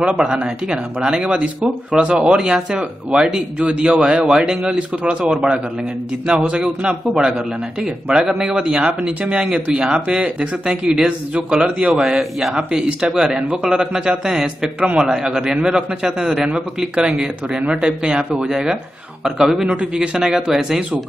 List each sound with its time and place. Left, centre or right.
0.1 s speech: centre
4.6 s speech: right
12.2 s speech: centre
15.0 s speech: centre